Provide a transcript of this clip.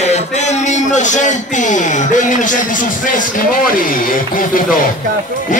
Degli Innocenti su Freschi Mori e quinto.